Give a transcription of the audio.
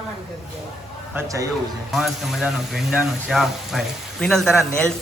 અચ્છા, એવું છે. મસ્ત મજાનો ભીંડાનું શાક ભાઈ. પિનલ, તારા નેલ્સ.